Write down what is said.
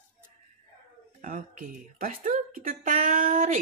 Okey, lepas tu kita tarik.